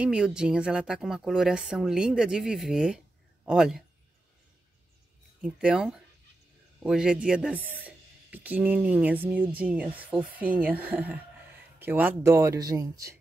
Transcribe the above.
Miudinhas, ela tá com uma coloração linda de viver, olha. Então, hoje é dia das pequenininhas, miudinhas, fofinha, que eu adoro, gente.